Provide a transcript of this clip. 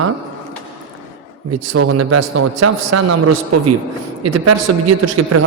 Від свого Небесного Отця все нам розповів. І тепер собі, діточки, пригадуємо.